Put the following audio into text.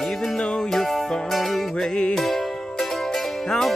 Even though you're far away, I'll